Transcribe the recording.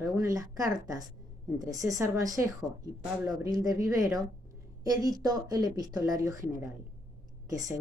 Reúne las cartas entre César Vallejo y Pablo Abril de Vivero, editó el Epistolario General, que